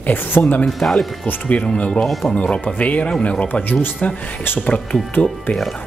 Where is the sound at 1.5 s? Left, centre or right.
Left.